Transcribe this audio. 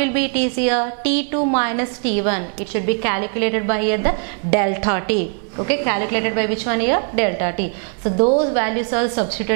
Will be it is here T2 minus T1. It should be calculated by here the delta T. Okay, calculated by which one here? Delta T. So those values are substituted.